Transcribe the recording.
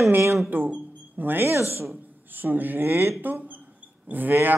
Não é isso? Sujeito, verbo.